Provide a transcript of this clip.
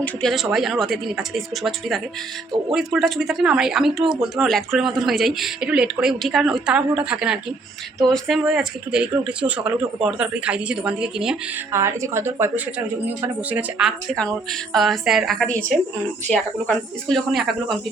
ছুটি আছে, সবাই জানো রথের দিন বাচ্চাদের স্কুল সবার ছুটি থাকে। তো ওর স্কুলটা ছুটি থাকে না, আমি একটু বলতে পারো ল্যাটখোরের মতন হয়ে যাই, একটু লেট করে উঠি, কারণ ওই তাড়াহুড়োটা থাকে না আর কি। তো সেম হয়ে আজকে একটু দেরি করে উঠেছি। ও সকালে উঠে ওকে পরোটা তরকারি খাইয়ে দিয়েছি দোকান থেকে কিনে। আর এই যে ঘর দোর পয় পরিষ্কারটা, ওই যে উনি ওখানে বসে গেছে আঁকতে, কারণ ওর স্যার আঁকা দিয়েছে, সেই আঁকাগুলো, কারণ স্কুল যখন আঁকাগুলো কমপ্লিট।